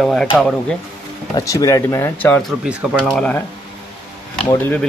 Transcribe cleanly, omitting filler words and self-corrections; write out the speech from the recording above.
हुआ है टावरों के, अच्छी वैरायटी में है। 400 रुपीज़ का पड़ने वाला है। मॉडल भी।